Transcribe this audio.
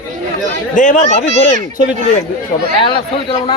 দে এবার ভাবি ঘোরেন, ছবি তুলি সবাই। ছবি তুলবো না।